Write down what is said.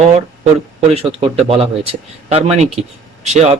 কর পরিশোধ করতে বলা হয়েছে। তার মানে কি, সে